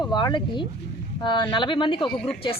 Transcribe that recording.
వాళ్ళకి 40 మందికి ఒక గ్రూప్ చేస్తాం.